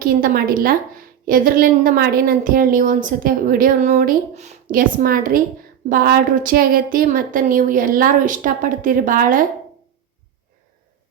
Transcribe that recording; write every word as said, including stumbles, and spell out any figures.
ಮಾಡಿಲ್ಲ, ಎದ್ರಲಿಂದ ಮಾಡೇನಿ ಅಂತ ಹೇಳಿ ನೀವು ಒಂದು ಸತಿ ವಿಡಿಯೋ ನೋಡಿ ಗೆಸ್ ಮಾಡಿರಿ. ಭಾಳ ರುಚಿ ಆಗೈತಿ ಮತ್ತು ನೀವು ಎಲ್ಲರೂ ಇಷ್ಟಪಡ್ತೀರಿ ಭಾಳ.